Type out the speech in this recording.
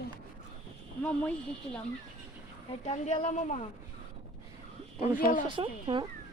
আমার মহিষ দেখছিলাম। টান দিয়ালা মামা। কোনো সমস্যা আছে? হ্যাঁ।